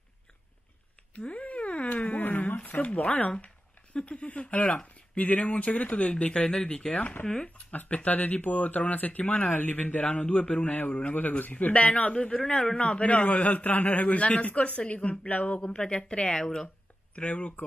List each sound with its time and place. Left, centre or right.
1.1 s a sound: left
2.1 s a sound: left
2.9 s speech: left
11.1 s a man's voice: left
11.6 s speech: left
12.1 s a woman's voice: left
12.8 s speech: left
15.6 s a woman's voice: left
17.1 s speech: left